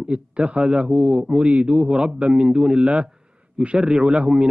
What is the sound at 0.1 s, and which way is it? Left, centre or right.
A man's voice, right.